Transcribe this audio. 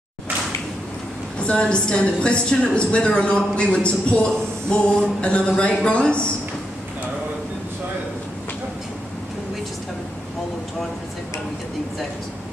As I understand the question, it was whether or not we would support more another rate rise. No, I didn't say that. Can we just have a hold on time for a second while we get the exact?